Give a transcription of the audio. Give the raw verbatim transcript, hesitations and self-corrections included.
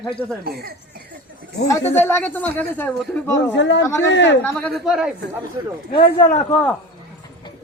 খাইতে চাইবো। খাইতে চাইলে আগে তোমার কাছে চাইবো, তুমি বড়। আমার কাছে চাইবো না, আমার কাছে পরে আইবো, আমি ছোট। এই যে রাখো।